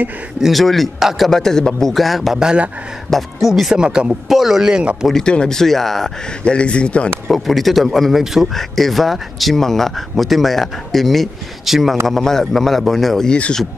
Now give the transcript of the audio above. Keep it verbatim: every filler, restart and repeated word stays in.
Njoli akabata, babogar babala bakubisa makambo. Paul Olenga, producteur na biso ya, ya Lexington, producteur amemaki biso Eva Chimanga, Motema ya Emi Chimanga, mama, mama la bonheur ye susu.